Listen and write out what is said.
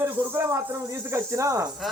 కొడుకుల మాత్రం తీసుకొచ్చిన.